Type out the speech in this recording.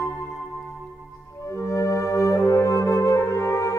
(no speech)